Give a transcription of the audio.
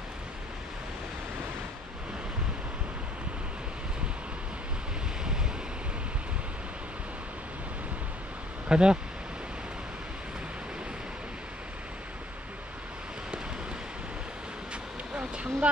가자. 장가.